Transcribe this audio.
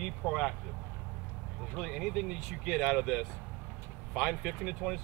Be proactive. If there's really anything that you get out of this, find 15 to 20